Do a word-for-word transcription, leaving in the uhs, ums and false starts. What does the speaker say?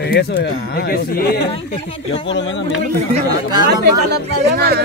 Eso, ah, es que sí. Yo por lo menos a mí me.